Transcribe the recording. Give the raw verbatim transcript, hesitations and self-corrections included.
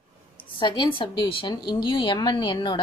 Second subdivision இங்கேயும் M and என்னோட.